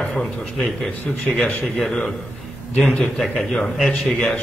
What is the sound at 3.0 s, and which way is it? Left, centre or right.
A man's voice, centre.